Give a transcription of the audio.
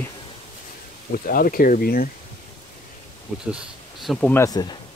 Without a carabiner, with this simple method.